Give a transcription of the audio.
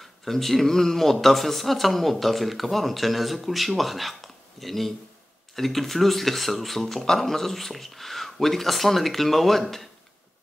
فهمتيني، من الموظفين الصغار حتى الموظفين الكبار وانت نازل كلشي واخد حقه. يعني هذيك الفلوس اللي خصها توصل للفقراء ما توصلش، وهذيك أصلا هذيك المواد.